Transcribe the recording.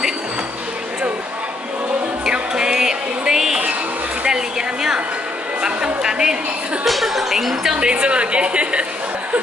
이렇게 오래 기다리게 하면 맛평가는 냉정하게. 냉정하게.